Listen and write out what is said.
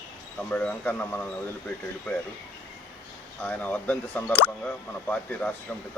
Comrade Venkanna మనల్ని వదిలిపెట్టి వెళ్ళిపోయారు. ఆయన వర్ధంతి సందర్భంగా మన పార్టీ రాష్ట్ర కమిటీ.